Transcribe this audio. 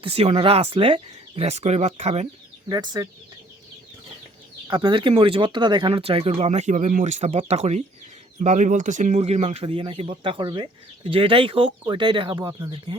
ওনারা আসলে রেস্ট করে ভাত খাবেন, that's it. আপনাদেরকে মরিচ ভর্তাটা দেখানোর ট্রাই করবো, আমরা কীভাবে মরিচটা ভর্তা করি। ভাবি বলতেছেন মুরগির মাংস দিয়ে নাকি ভর্তা করবে, তো যেটাই হোক ওইটাই দেখাবো আপনাদেরকে।